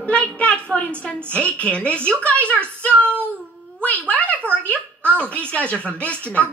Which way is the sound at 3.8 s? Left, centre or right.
Left.